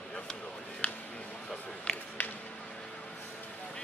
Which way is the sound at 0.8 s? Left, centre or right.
Left.